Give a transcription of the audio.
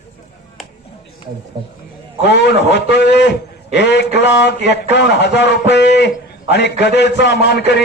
कोण होतोय 1,51,000 रुपये आणि गदेचा मानकरी.